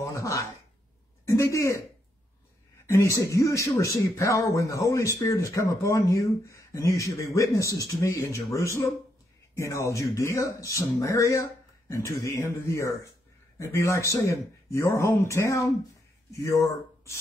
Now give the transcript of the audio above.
On high. And they did. And he said, you shall receive power when the Holy Spirit has come upon you, and you shall be witnesses to me in Jerusalem, in all Judea, Samaria, and to the end of the earth. It'd be like saying your hometown, your